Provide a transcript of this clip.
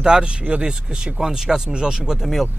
Eu disse que quando chegássemos aos 50 mil.